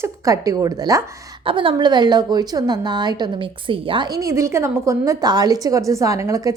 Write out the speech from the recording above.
കട്ടി കൂടുതലാണ്. അപ്പോൾ നമ്മൾ വെള്ളമൊക്കെ ഒഴിച്ച് ഒന്ന് നന്നായിട്ടൊന്ന് മിക്സ് ചെയ്യുക. ഇനി ഇതിലേക്ക് നമുക്കൊന്ന് താളിച്ച് കുറച്ച് സാധനങ്ങളൊക്കെ.